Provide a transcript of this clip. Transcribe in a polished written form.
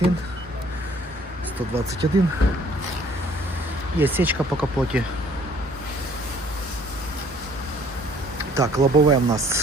121. Є січка по капоті. Так, лобове у нас.